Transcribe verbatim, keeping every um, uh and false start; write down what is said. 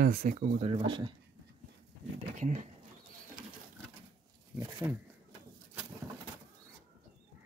আছে কবুতরের বাসায়, দেখেন, দেখছেন?